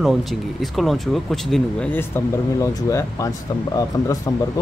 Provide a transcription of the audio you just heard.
Launching की। इसको launch हुए कुछ दिन हुए हैं, ये सितंबर में लॉन्च हुआ है, 5 सितंबर, 15 सितंबर को।